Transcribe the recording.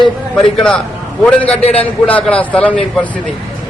మరి ఇక్కడ కోడెను కట్టేయడానికి కూడా అక్కడ స్థలం లేని పరిస్థితి.